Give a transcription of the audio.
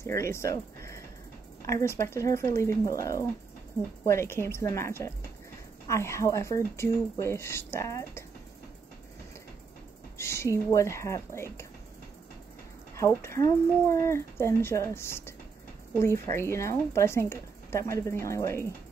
Series, so I respected her for leaving Willow when it came to the magic. I, however, do wish that she would have, like, helped her more than just leave her, you know? But I think that might have been the only way.